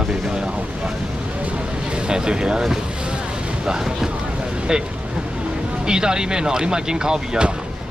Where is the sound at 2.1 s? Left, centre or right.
Right.